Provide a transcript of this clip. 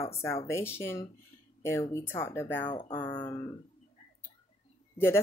Salvation, and we talked about, yeah, that's